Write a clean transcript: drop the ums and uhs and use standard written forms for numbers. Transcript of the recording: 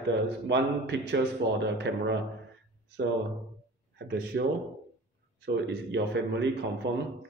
The one pictures for the camera. So have the show. So is your family confirm.